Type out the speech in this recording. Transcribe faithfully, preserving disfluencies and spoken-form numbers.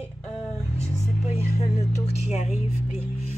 Euh, je sais pas, il y a un auto qui arrive, puis.